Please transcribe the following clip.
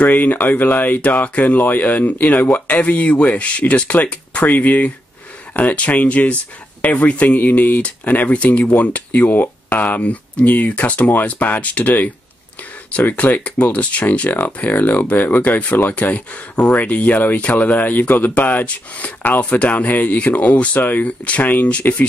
Green, overlay, darken, lighten, you know, whatever you wish. You just click preview and it changes everything that you need and everything you want your new customized badge to do. So we click, we'll just change it up here a little bit. We'll go for like a reddy yellowy color there. You've got the badge alpha down here. You can also change if you